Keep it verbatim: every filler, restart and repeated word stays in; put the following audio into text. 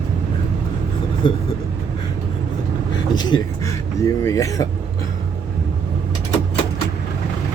ยิ้มยิ้มอีกแล้ว